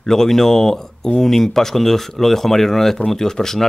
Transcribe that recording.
Luego vino un impasse cuando lo dejó Mario Hernández por motivos personales.